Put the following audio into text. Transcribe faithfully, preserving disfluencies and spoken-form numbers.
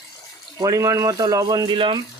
পরিমাণ মতো লবণ দিলাম।